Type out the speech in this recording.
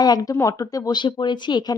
একদম অটোতে বসে পড়েছি। এখানে।